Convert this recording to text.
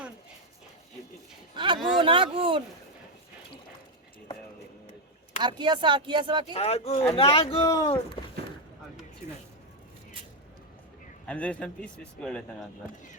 আগুন আগুন। আর কি আছে, আর কি আছে বাকি? আগুন আগুন। আমি দেখছিলাম পিস পিস করে লেতাম একবার।